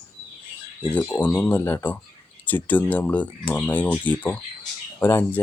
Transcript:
ഇത് ഒന്നൊന്നല്ല കേട്ടോ, ചുറ്റും നമ്മൾ നന്നായി നോക്കിയപ്പോൾ ഒരു 5.